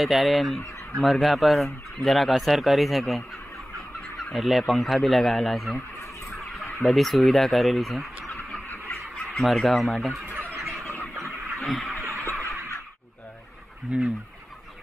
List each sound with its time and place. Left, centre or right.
0.0 s speech: centre
10.6 s bird: centre
11.6 s vehicle: centre
12.0 s fowl: right
12.4 s a sound: left
13.9 s fowl: centre